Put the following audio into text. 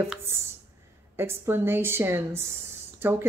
Gifts, explanations, token.